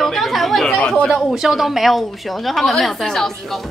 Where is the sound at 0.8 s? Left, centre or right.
Left.